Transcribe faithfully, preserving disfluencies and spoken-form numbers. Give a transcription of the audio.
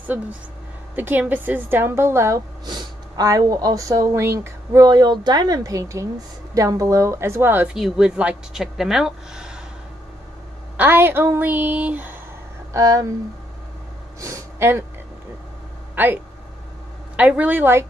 Of the canvases down below. I will also link Royal Diamond Paintings down below as well if you would like to check them out. I only, um, and I, I really like